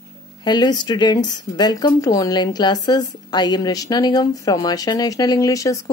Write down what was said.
Hello students, welcome to online classes. I am Rachna Nigam from Asha National English School.